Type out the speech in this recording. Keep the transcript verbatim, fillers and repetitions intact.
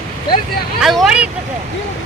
அது ஓடிட்டு இருக்கு.